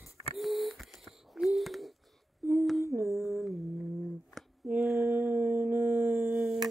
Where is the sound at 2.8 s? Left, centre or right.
Right.